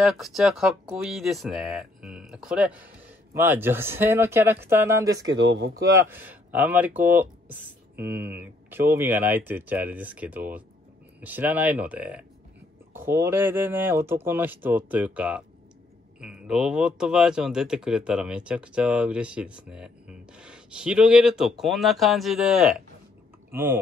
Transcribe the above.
ゃくちゃかっこいいですね。うん、これ、まあ女性のキャラクターなんですけど、僕はあんまりこう、うん、興味がないと言っちゃあれですけど、知らないので、これでね、男の人というか、うん、ロボットバージョン出てくれたらめちゃくちゃ嬉しいですね。うん、広げるとこんな感じで、もう。